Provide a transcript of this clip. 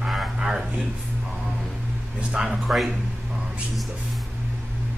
Our youth. Miss Dinah Creighton, she's the